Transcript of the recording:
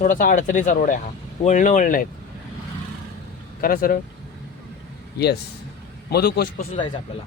थोडासा अडचणीचा रोड आहे हा, वळणं वळणं आहेत. करा सरळ. येस, मधुकोशपासून जायचं आपल्याला.